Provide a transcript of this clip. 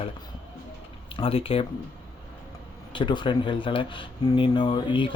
ಅದಕ್ಕೆ ಚಿಟು ಫ್ರೆಂಡ್ ಹೇಳ್ತಾಳೆ, ನೀನು ಈಗ.